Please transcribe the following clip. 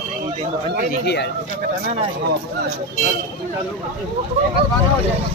बंद कीजिए यार।